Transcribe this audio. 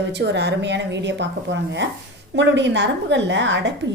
வச்சு ஒரு அருமையான வீடியோ பார்க்க போகிறோங்க. உங்களுடைய நரம்புகளில் அடைப்பு.